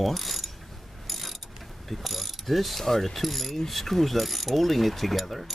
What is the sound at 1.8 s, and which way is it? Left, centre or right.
Mechanisms, centre.